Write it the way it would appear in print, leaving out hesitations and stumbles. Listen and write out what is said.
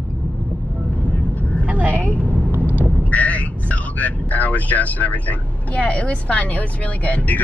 Hello. Hey, all good. How was Jess and everything? Yeah, it was fun. It was really good. You